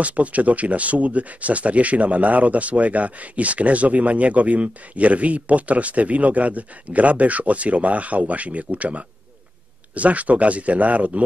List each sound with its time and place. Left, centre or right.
0.0 s speech: right